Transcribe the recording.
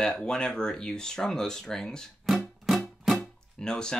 That whenever you strum those strings, no sound.